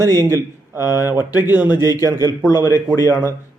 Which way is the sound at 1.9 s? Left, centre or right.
Left.